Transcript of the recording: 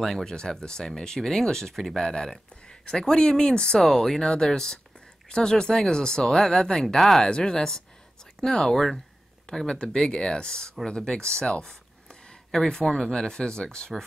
Languages have the same issue, but English is pretty bad at it. It's like, what do you mean soul? You know, there's no such thing as a soul. That thing dies. It's like, no, we're talking about the big S, or the big self. Every form of metaphysics.